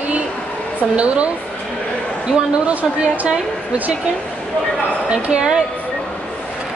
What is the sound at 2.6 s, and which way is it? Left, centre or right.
Speech, right.